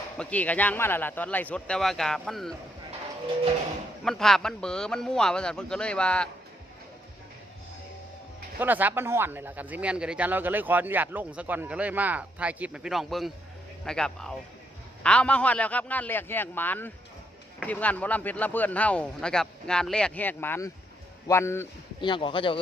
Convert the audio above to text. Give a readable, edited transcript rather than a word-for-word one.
เมื่อกี้ก็ย่างมาแล้วล่ะตอนไลฟ์สด แต่ว่าก็มันภาพมันเบลอ มันมัวว่าซั่น เพิ่นก็เลยว่า โทรศัพท์มันฮ้อนนี่ล่ะ คันสิแม่นก็ได้ อาจารย์ลอยก็เลยขออนุญาตลงซะก่อน ก็เลยมาถ่ายคลิปให้พี่น้องเบิ่งนะครับ เอามาฮอดแล้วครับ งานแรกแหกหมาน ทีมงานหมอลำเพชรลำเพลินเฮานะครับ งานแรกแหกหมาน วันอิหยังก่อนเขาเจ้า